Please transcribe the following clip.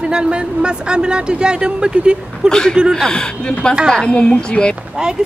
Fi naan ma mas ambulant jaay dem mbëkk ji pour uti ji lu am. Je ne pense pas ne moom mu ngi ci yooyu. Waaye gis.